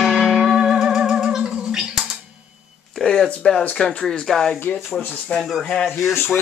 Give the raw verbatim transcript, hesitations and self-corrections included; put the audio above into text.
Okay, that's about as country as guy gets. What's his Fender hat here? Swiss.